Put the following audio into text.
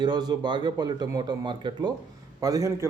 ఈరోజు బాగేపల్లి టమోటా మార్కెట్లో 15 కిలో.